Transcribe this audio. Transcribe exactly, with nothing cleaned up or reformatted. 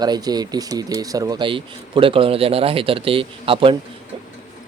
करायचे, T C, ते सर्व काही पुढे कळवण्यात येणार आहे. तर ते आपण.